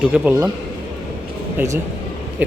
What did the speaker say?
ঢুকে পড়লাম। এই যে।